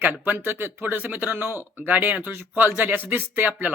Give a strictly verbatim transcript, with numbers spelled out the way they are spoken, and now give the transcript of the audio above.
पण तर थोडंसं मित्रांनो, गाडी आहे ना थोडीशी फॉल झाली असं दिसतंय आपल्याला.